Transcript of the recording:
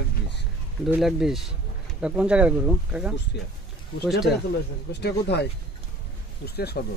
2,20,000। এটা কোন জায়গার গরু কাকা? কুষ্টিয়া। কুষ্টিয়া। কুষ্টিয়া কোথায়? কুষ্টিয়া সদর।